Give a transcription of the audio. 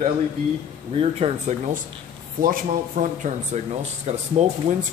LED rear turn signals, flush mount front turn signals. It's got a smoked windscreen.